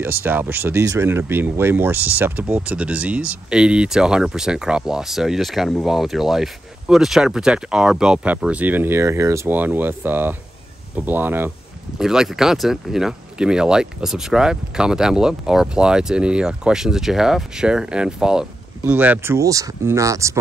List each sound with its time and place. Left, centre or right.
0.2 s speech: centre